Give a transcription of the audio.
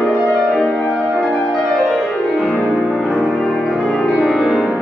(no speech)